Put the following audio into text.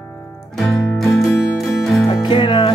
I cannot.